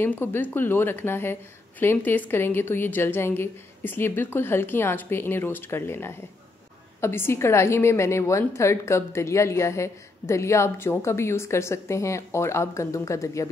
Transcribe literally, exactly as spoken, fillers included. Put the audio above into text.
Flame को बिल्कुल लो रखना है। फ्लेम तेज़ करेंगे तो ये जल जाएंगे, इसलिए बिल्कुल हल्की आंच पे इन्हें रोस्ट कर लेना है। अब इसी कढ़ाई में मैंने one third cup दलिया लिया है। दलिया आप जौ का भी यूज़ कर सकते हैं और आप गंदम का दलिया भी।